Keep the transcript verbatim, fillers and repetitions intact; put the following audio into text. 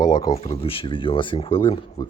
Балакав в предыдущее відео на сім хвилин.